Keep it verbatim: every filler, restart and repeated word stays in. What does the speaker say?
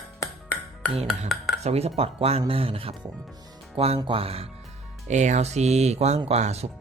นี่นะครับ sweet spot กว้างมากนะครับผม กว้างกว่า ALC กว้างกว่า